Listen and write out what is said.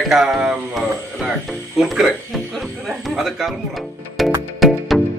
കുർക്കുറെ, അത് കർമുറ.